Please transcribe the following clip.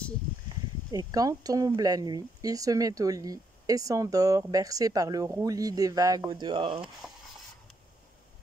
Et quand tombe la nuit, il se met au lit et s'endort, bercé par le roulis des vagues au dehors.